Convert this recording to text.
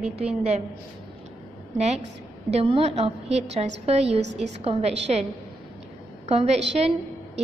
Between them. Next, the mode of heat transfer used is convection. Convection.